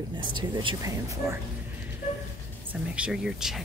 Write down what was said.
Cuteness too that you're paying for. So make sure you're checking.